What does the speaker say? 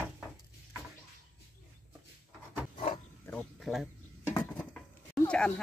ក្រូចផ្លើបឆ្អិន។